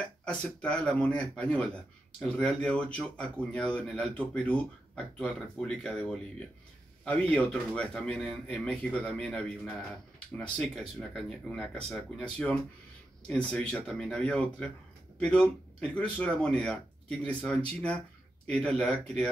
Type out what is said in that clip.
Aceptada la moneda española, el real de A8 acuñado en el Alto Perú, actual República de Bolivia. Había otros lugares también, en México también había una ceca, es una casa de acuñación, en Sevilla también había otra, pero el grueso de la moneda que ingresaba en China era la